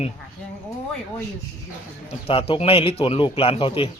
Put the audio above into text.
แข้งโอ้ยโอ้ยอยู่ น้ำตาตกในลิตวนลูกหลานเขาติ